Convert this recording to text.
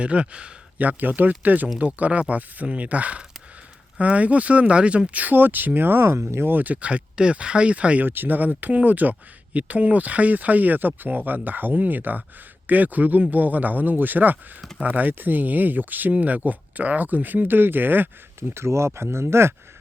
약 8대 정도 깔아봤습니다. 이곳은 날이 좀 추워지면 요 이제 갈대 사이사이 요 지나가는 통로죠. 이 통로 사이사이에서 붕어가 나옵니다. 꽤 굵은 붕어가 나오는 곳이라 라이트닝이 욕심내고 조금 힘들게 좀 들어와 봤는데,